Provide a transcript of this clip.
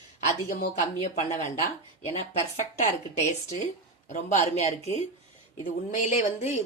அதிகமோ கம்மியோ பண்ண வேண்டாம். ஏன்னா பெர்ஃபெக்டா இருக்கு டேஸ்ட், ரொம்ப அருமையா இருக்கு. இது உண்மையிலே வந்து.